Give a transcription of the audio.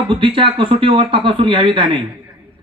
बुद्धीच्या कसोटीवर तपासून घ्यावी त्याने.